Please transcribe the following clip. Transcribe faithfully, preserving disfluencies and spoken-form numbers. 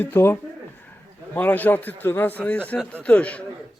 Tito. Maraşal Tito. Nasılsın, iyisin Titoş?